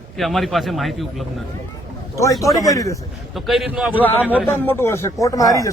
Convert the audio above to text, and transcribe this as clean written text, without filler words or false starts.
કે અમારી પાસે માહિતી ઉપલબ્ધ નથી. તો એ તોડી કઈ રીતે છે? તો કઈ રીતનું આ બધું જો આ તમે કરી મોટામાં મોટું હશે, કોર્ટમાં હારી જશે.